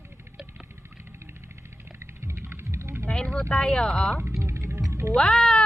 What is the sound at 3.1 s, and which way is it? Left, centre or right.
Vehicle, centre.